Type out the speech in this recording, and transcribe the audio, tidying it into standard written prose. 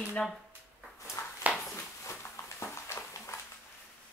No.